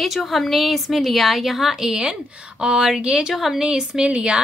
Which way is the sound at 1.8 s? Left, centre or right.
Centre.